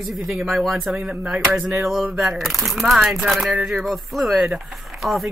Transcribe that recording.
If you think you might want something that might resonate a little bit better. Keep in mind, time and energy are both fluid. All things.